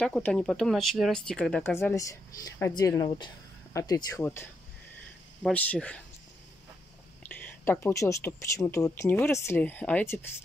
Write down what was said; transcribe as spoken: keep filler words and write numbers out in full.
Так вот они потом начали расти, когда оказались отдельно вот от этих вот больших. Так получилось, что почему-то вот не выросли, а эти